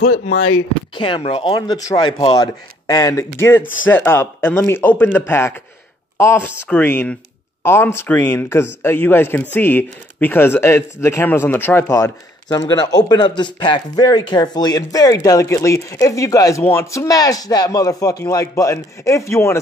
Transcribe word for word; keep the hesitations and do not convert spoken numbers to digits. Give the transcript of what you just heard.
Put my camera on the tripod and get it set up, and let me open the pack off screen, on screen, 'cause uh, you guys can see, because it's the camera's on the tripod. So I'm gonna open up this pack very carefully and very delicately. If you guys want, smash that motherfucking like button if you wanna.